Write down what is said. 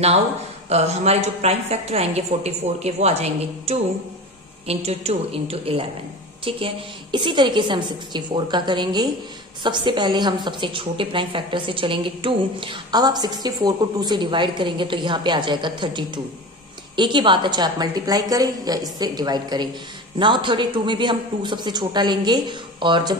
Now हमारे जो prime factor आएंगे 44 के वो आ जाएंगे 2 into 2 into 11। ठीक है, इसी तरीके से हम 64 का करेंगे। सबसे पहले हम सबसे छोटे प्राइम फैक्टर से चलेंगे 2। अब आप 64 को 2 से डिवाइड करेंगे तो यहाँ पे आ जाएगा 32। एक ही बात है, चाहे आप मल्टीप्लाई करें या इससे डिवाइड करें। नाउ 32 में भी हम 2 सबसे छोटा लेंगे और जब